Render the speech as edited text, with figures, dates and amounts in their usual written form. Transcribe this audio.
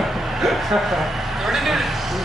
30 minutes.